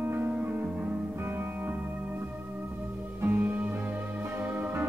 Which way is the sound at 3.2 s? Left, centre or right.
Right.